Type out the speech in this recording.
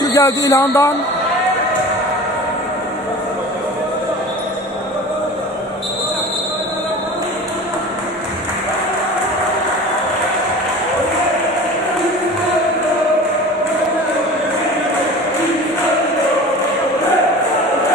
Geldi İlhan'dan.